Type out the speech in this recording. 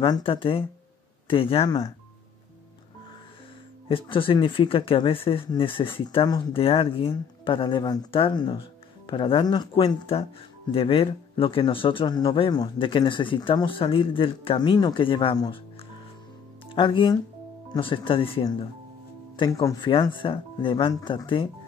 Levántate, te llama. Esto significa que a veces necesitamos de alguien para levantarnos, para darnos cuenta de ver lo que nosotros no vemos, de que necesitamos salir del camino que llevamos. Alguien nos está diciendo: ten confianza, levántate.